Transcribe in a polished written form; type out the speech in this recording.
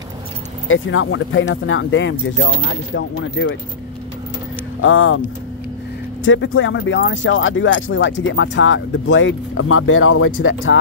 If you're not wanting to pay nothing out in damages, y'all, and I just don't want to do it. Typically, I'm going to be honest, y'all, I do actually like to get my tire, the blade of my bed all the way to that tire.